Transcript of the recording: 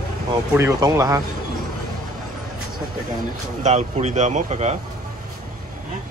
Oh, puri bo tong laha. 60 taka ni. Dal puri da mo kaka.